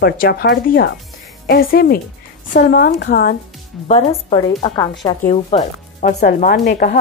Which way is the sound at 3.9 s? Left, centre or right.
Left.